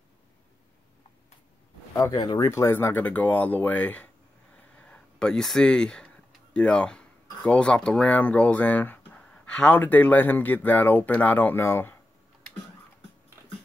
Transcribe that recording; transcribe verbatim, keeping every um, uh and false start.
Okay, the replay is not gonna go all the way. But you see, you know, goes off the rim, goes in. How did they let him get that open? I don't know.